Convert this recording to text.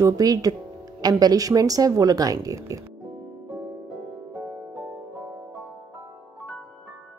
जो भी एम्बेलिशमेंट्स हैं वो लगाएंगे।